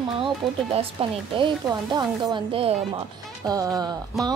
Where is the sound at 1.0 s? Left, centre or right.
Right.